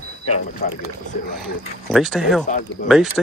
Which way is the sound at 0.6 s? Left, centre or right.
Left.